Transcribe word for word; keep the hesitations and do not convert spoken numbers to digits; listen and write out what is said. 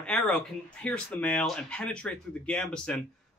Arrow can pierce the mail and penetrate through the gambeson.